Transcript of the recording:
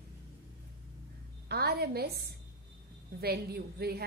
RMS value. We